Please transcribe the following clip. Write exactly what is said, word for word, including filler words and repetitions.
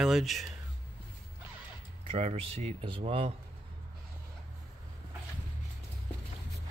Mileage, driver's seat as well.